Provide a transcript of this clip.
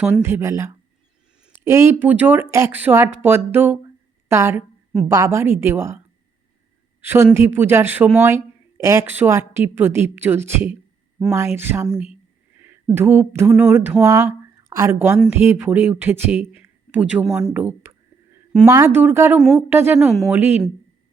সন্ধেবেলা। এই পুজোর 108 পদ্ম তার বাবারই দেওয়া। সন্ধি পূজার সময় 108টি প্রদীপ জ্বলছে মায়ের সামনে। ধূপ ধুনোর ধোঁয়া আর গন্ধে ভরে উঠেছে পুজো মণ্ডপ। মা দুর্গারও মুখটা যেন মলিন।